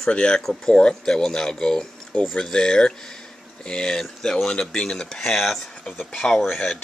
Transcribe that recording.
For the Acropora, that will now go over there, and that will end up being in the path of the power head.